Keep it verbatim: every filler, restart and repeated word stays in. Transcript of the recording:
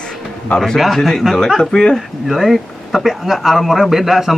Harusnya di sini jelek tapi ya. Jelek, tapi nggak, armornya beda sama.